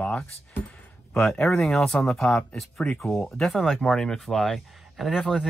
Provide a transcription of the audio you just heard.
Box. But everything else on the pop is pretty cool. Definitely like Marty McFly, and I definitely